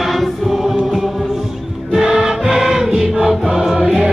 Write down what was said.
Służ, napełnij pokojem.